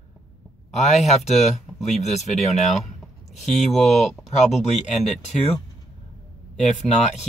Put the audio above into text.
I have to leave this video now. He will probably end it too. If not, he